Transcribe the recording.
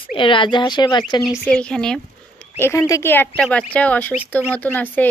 রাজহাঁসের বাচ্চা নিচে এখান থেকে একটা বাচ্চা অসুস্থ মতন আছে।